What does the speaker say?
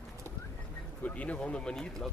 Voor een of andere manier laat.